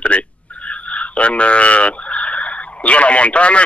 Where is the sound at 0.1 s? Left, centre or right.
Left.